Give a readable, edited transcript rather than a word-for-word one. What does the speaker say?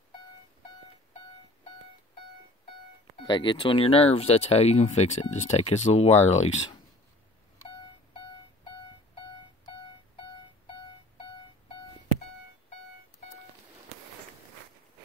If that gets on your nerves, that's how you can fix it. Just take this little wire loose.